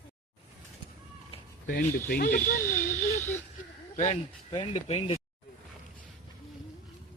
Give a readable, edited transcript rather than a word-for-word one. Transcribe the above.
Pant paint. Pant paint.